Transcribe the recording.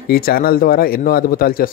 ఈ ఛానల్ ద్వారా ఎన్నో అద్భుతాలు చేస్తున్నారు.